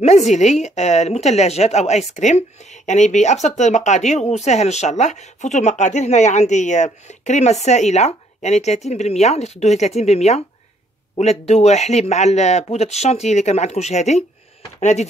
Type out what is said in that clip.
منزلي، المثلجات أو ايس كريم، يعني بابسط المقادير وسهل ان شاء الله. فوتوا المقادير. هنايا عندي كريمة سائله، يعني 30%، اللي تدوه 30% ولا تدو حليب مع بودره الشانتي اللي كان ما عندكمش هذه. أنا ديت.